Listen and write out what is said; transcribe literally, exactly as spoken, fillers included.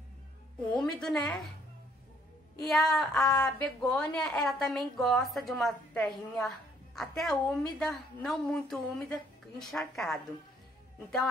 Úmido, né? E a, a begônia, ela também gosta de uma terrinha até úmida, não muito úmida, encharcado. Então,